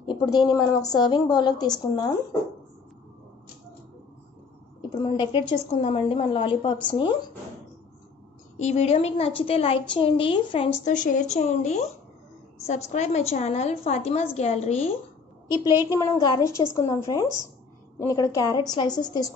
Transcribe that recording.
ఇప్పుడు దీన్ని మనం ఒక సర్వింగ్ బౌల్లోకి తీసుకుందాం. ఇప్పుడు మనం డెకరేట్ చేసుకుందామండి మన లాలీపాప్స్ని. ఈ వీడియో మీకు నచ్చితే లైక్ చేయండి, ఫ్రెండ్స్తో షేర్ చేయండి. Subscribe my channel Fatima's gallery. ఈ ప్లేట్ని మనం గార్నిష్ చేసుకుందాం ఫ్రెండ్స్. నేను ఇక్కడ క్యారెట్ స్లైసెస్ తీసుకున్నాను.